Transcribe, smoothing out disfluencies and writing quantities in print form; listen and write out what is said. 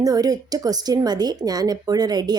ഇന്ന് ഒരു ഒറ്റ ക്വസ്റ്റ്യൻ മതി, ഞാൻ എപ്പോഴും റെഡി.